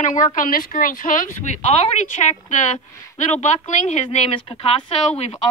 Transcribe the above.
Going to work on this girl's hooves. We already checked the little buckling. His name is Picasso. We've